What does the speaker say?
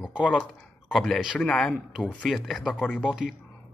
وقالت: قبل 20 عام توفيت إحدى قريباتي.